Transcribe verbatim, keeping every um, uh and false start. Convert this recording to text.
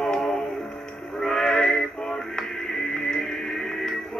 Pray for me.